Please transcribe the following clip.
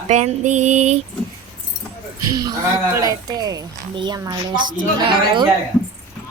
అయిపోయింది. ఇప్పుడైతే బియ్యం అల్లేస్తున్నారు.